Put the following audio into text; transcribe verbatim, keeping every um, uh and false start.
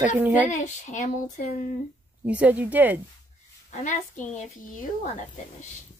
Stuck in your head? Finish Hamilton. You said you did. I'm asking if you want to finish.